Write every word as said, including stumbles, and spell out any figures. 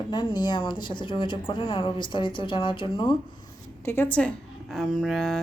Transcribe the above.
নেন, নিয়ে আমাদের সাথে যোগাযোগ করেন আরও বিস্তারিত জানার জন্য, ঠিক আছে? আমরা।